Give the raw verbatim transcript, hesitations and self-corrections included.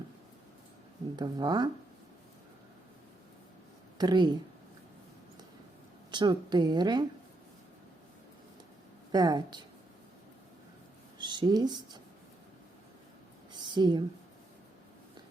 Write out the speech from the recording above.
Два, три, чотири, п'ять, шість, сім.